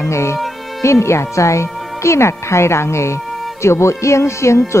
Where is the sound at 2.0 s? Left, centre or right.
Left.